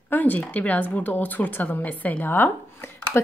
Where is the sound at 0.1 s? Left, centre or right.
Left.